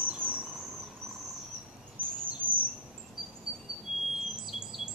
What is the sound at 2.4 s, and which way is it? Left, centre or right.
Bird, right.